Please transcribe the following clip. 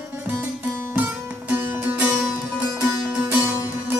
(no speech)